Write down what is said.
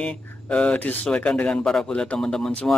Disesuaikan dengan parabola teman-teman semua.